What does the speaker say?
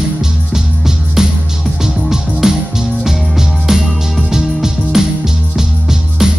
(no speech)